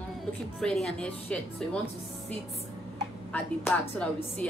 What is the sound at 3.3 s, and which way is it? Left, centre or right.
Speech, centre.